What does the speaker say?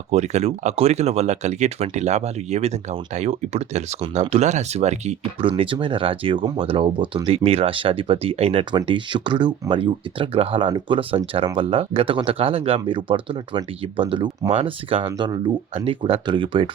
కోరికలు, ఆ కోరికల వల్ల కలిగేటువంటి లాభాలు ఏ విధంగా ఉంటాయో ఇప్పుడు తెలుసుకుందాం. తులారాశి వారికి ఇప్పుడు నిజమైన రాజయోగం మొదలవబోతుంది. మీ రాశ్యాధిపతి అయినటువంటి శుక్రుడు మరియు ఇతర గ్రహాల అనుకూల సంచారం వల్ల గత కొంతకాలంగా మీరు పడుతున్నటువంటి ఇబ్బందులు, మానసిక ఆందోళనలు అన్ని కూడా తొలగిపోయేటువంటి